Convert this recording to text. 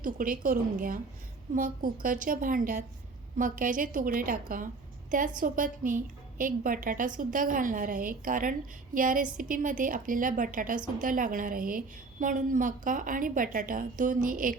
तुकडे करून घ्या. मग कुकरच्या भांड्यात मक्याचे तुकडे टाका. त्याचसोबत मी एक बटाटासुद्धा घालणार आहे, कारण या रेसिपीमध्ये आपल्याला बटाटासुद्धा लागणार आहे. म्हणून मका आणि बटाटा दोन्ही.